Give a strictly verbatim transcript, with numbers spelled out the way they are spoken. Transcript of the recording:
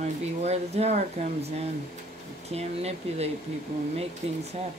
Might be where the tower comes in. You can't manipulate people and make things happen.